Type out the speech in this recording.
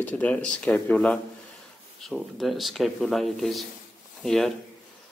The scapula. So the scapula, it is here.